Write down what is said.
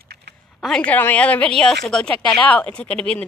100 on my other video, so go check that out. It's going to be in the